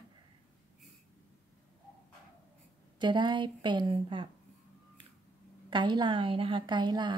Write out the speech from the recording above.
จะได้เป็นแบบ guideline นะคะ guideline.